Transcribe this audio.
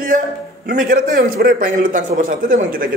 Iya. Lu mikirnya tuh yang sebenarnya pengen lu tangkap satu tuh emang kita.